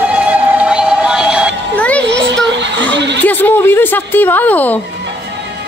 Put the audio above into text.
No lo he visto. Te has movido y se ha activado.